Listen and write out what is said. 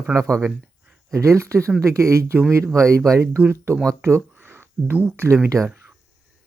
আপনারা পাবেন। Rail station থেকে এই জমির বা এই বাড়ির দূরত্ব মাত্র 2 কিলোমিটার।